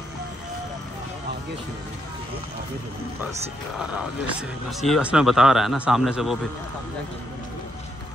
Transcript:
बस यार आगे से बस ये असल में बता रहा है ना सामने से वो फिर।